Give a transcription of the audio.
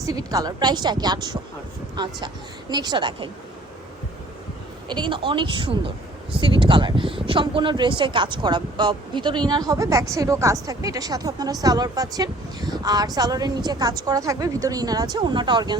সিভিট colour, প্রাইসটা কি 800? 800। আচ্ছা, নেক্সটটা দেখাই। এটা কিন্তু অনেক সুন্দর সিভিট কালার, সম্পূর্ণ ড্রেসটাই কাজ করা, ভিতরে ইনার হবে, ব্যাক সাইডেও কাজ থাকবে। এটার সাথে আপনারা সালোয়ার পাচ্ছেন, আর সালোয়ারের নিচে কাজ করা থাকবে, ভিতরে ইনার আছে, অন্যটা অর্গানজা।